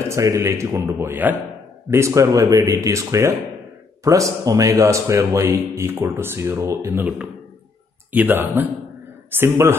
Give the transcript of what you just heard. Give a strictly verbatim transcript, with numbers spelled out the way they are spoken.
സൈഡിലേക്ക് കൊണ്ടുപോയാൽ d square y by d t square plus omega square y equal to zero എന്ന് കിട്ടും. ഇതാണ് സിമ്പിൾ.